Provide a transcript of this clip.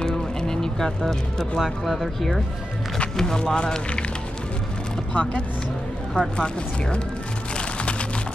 And then you've got the black leather here. You have a lot of the pockets, card pockets here.